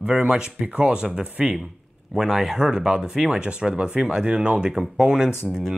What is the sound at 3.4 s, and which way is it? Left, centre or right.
Speech, right.